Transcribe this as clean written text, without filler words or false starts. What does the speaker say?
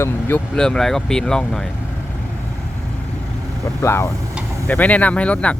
มยุบเริ่มอะไรก็ปีนร่องหน่อย รถเปล่า แต่ไม่แนะนำให้รถหนัก